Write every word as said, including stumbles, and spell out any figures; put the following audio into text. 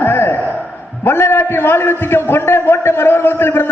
வல்ல நாட்டின் வாலிபத்திக்கம் கொண்ட கோட்டை மறவர் குலத்தில் பிறந்த.